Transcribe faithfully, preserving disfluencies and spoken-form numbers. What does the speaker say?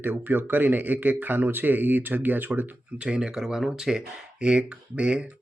ઉપયોગ કરીને એક એક ખાનું છે એ જગ્યા છોડ જઈને કરવાનું છે. એક, બે.